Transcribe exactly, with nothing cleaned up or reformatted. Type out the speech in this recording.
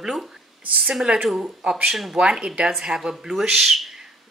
Blue. Similar to option one, it does have a bluish